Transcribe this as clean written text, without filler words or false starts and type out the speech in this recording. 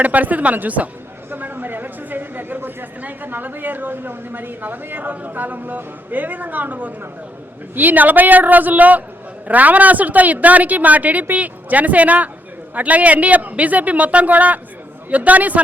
పరిస్థితి మనం చూసాం. ఇంకా మేడం, మరి ఎలక్షన్స్ అయితే దగ్గరకు వచ్చేస్తున్నాయి, ఇంకా 47 రోజులు ఉంది. మరి 47 రోజుల కాలంలో ఏ విధంగా ఉండబోతుంది? ఈ 47 రోజుల్లో రావణాసురుడితో యుద్ధానికి మా టీడీపీ, జనసేన, అట్లాగే ఎన్డీఏ, బీజేపీ మొత్తం కూడా యుద్ధానికి.